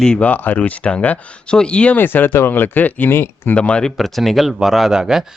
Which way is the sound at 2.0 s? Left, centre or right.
Left.